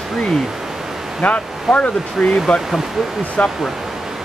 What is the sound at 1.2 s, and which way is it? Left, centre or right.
Speech, left.